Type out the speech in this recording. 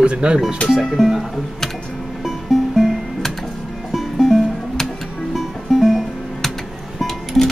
It was in Nobles for a second when that happened.